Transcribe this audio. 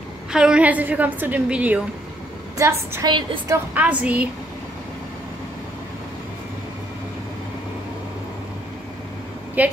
Hallo und herzlich willkommen zu dem Video. Das Teil ist doch assi. Jetzt.